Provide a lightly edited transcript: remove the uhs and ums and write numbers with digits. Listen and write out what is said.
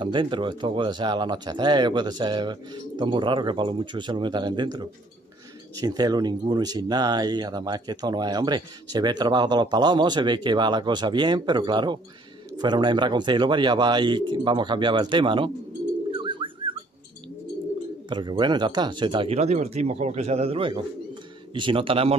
Dentro. Esto puede ser al anochecer, puede ser... Esto es muy raro que para lo mucho se lo metan en dentro. Sin celo ninguno y sin nada, y además que esto no es, hombre, se ve el trabajo de los palomos, se ve que va la cosa bien, pero claro, fuera una hembra con celo variaba y, vamos, cambiaba el tema, ¿no? Pero que bueno, ya está, aquí nos divertimos con lo que sea, desde luego. Y si no tenemos